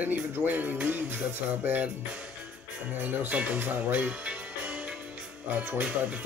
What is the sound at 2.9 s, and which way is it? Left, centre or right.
Speech, right.